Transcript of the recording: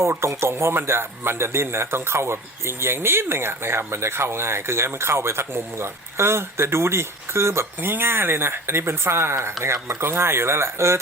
ตรงๆเพราะมันจะดิ้นนะต้องเข้าแบบเอียงๆนิดนึงอะนะครับมันจะเข้าง่ายคือให้มันเข้าไปสักมุมก่อน เออ แต่ดูดิคือแบบง่ายๆเลยนะ อันนี้เป็นฝ้านะครับ มันก็ง่ายอยู่แล้วแหละเออ